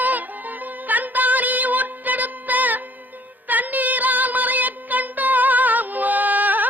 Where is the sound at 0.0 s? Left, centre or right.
Right.